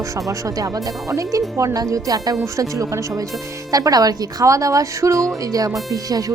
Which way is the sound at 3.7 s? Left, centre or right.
Right.